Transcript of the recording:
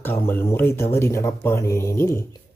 காமல் முறை தவறி நடப்பானெனில்.